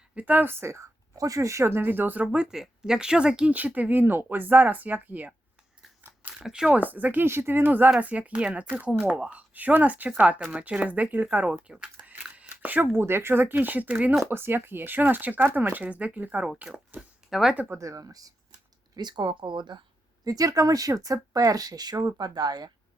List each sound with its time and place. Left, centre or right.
0.1 s speech: centre
2.2 s speech: centre
6.4 s speech: centre
6.7 s speech: right
17.2 s speech: centre
17.7 s speech: right
18.9 s speech: right
20.2 s speech: right